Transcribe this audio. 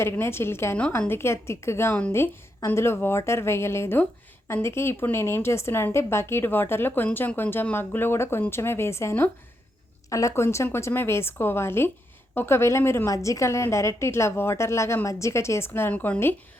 పెరుగునే చిలికాను, అందుకే అది థిక్గా ఉంది, అందులో వాటర్ వేయలేదు. అందుకే ఇప్పుడు నేను ఏం చేస్తున్నా అంటే బకెట్ వాటర్లో కొంచెం కొంచెం, మగ్గులో కూడా కొంచెమే వేసాను. అలా కొంచెం కొంచెమే వేసుకోవాలి. ఒకవేళ మీరు మజ్జిగ డైరెక్ట్ ఇట్లా వాటర్ లాగా మజ్జిగ చేసుకున్నారనుకోండి,